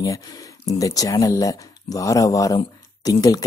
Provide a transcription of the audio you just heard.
இந்த சேனலில் வார வாரம் திங்கள்.